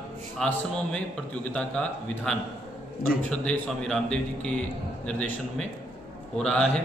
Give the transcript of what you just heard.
आसनों में प्रतियोगिता का विधान परम श्रद्धेय स्वामी रामदेव जी के निर्देशन में हो रहा है।